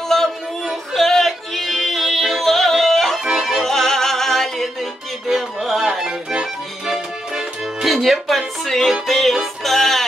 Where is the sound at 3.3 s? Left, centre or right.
Centre.